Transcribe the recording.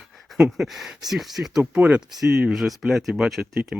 Всі, хто поряд, всі вже сплять і бачать тільки.